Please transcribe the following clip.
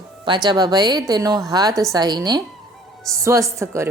પાંચા બાબાએ તેનો હાથ સાહીને સ્વસ્થ કર્યો.